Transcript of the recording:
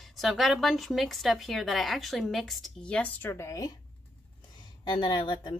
So I've got a bunch mixed up here that I actually mixed yesterday, and then I let them